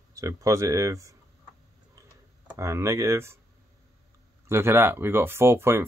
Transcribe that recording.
So positive and negative. Look at that, we got 4.5.